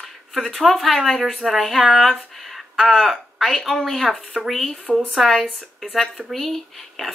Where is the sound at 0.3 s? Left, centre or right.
Centre.